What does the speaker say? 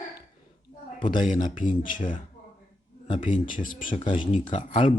Podaję napięcie z przekaźnika albo